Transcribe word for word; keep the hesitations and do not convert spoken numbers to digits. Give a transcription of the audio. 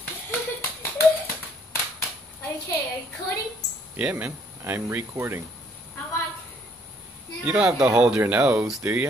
Okay, are you recording? Yeah, man. I'm recording. I like. You don't have to hold your nose, do you?